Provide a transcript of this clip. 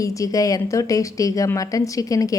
ఈజీగా ఎంతో టేస్టీగా మటన్ చికెన్కి.